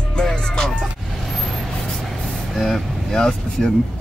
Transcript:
Mask on. Ja, ist ein bisschen.